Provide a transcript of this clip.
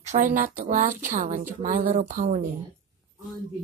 Try Not to Laugh Challenge, My Little Pony.